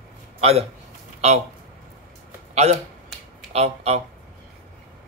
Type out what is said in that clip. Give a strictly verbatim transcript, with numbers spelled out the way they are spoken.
आजा, आओ, आजा, आओ आओ।